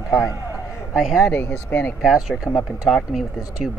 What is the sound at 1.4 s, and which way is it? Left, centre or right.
Speech, left.